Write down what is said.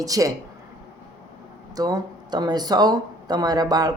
છે. તો તમે સૌ તમારા બાળકો.